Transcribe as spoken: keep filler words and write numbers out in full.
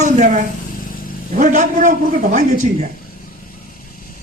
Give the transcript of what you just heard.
தேவை. எவ்வளவு டாக்குமெண்ட் கொடுக்கட்டும், வாங்கி வச்சுங்க.